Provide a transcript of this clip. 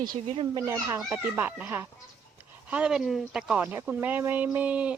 ชีวิตมันเป็นแนวทางปฏิบัตินะคะ ถ้าจะเป็นแต่ก่อนเนี่ยคุณแม่ไม่